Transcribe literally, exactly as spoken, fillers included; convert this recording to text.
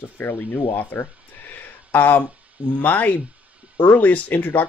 A fairly new author. Um, my earliest introduction